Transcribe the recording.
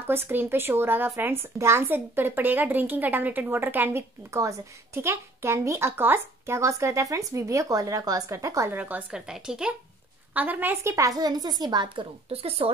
आपको स्क्रीन पे शो हो रहा है फ्रेंड्स, ध्यान से पढ़िएगा। Drinking contaminated water can be cause, ठीक है, can be a cause. क्या कॉज करता है friends? Vibrio cholera cause करता है, कॉलेरा कॉज करता है, ठीक है। अगर मैं इसके पैथोजेनेसिस की बात करूं तो उसके सोर्स